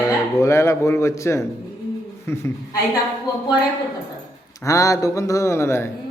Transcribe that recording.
बोलायला बोल बच्चन. आई पोऱ्या करत असतात. हा, तो पण तसंच होणार आहे.